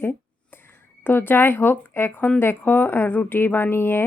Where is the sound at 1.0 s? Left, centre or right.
Left.